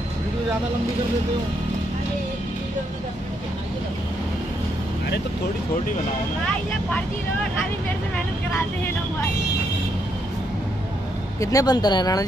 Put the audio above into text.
Video ज़्यादा लंबी कर देते हो। अरे तो थोड़ी छोटी बनाओ ना। भाई ये फर्जी लोग खाली मेरे से मेहनत कराते हैं लोग भाई। कितने बनते हैं राणा?